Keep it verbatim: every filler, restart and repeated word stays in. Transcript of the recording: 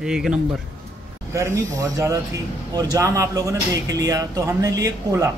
एक नंबर। गर्मी बहुत ज़्यादा थी और जाम आप लोगों ने देख लिया, तो हमने लिए कोला।